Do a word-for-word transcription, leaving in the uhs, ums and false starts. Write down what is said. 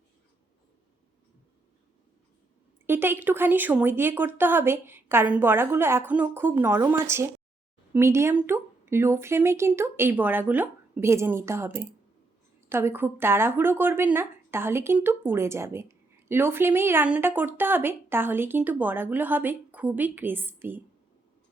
এটা একটুখানি সময় দিয়ে করতে হবে, কারণ বড়াগুলো এখনও খুব নরম আছে। Medium to low ফ্লেমে কিন্তু এই বড়াগুলো ভেজে নিতে হবে। তবে খুব তাড়াহুড়ো করবেন না, তাহলে কিন্তু পুড়ে যাবে। লো ফ্লেমেই রান্নাটা করতে হবে, তাহলেই কিন্তু বড়াগুলো হবে খুবই ক্রিস্পি।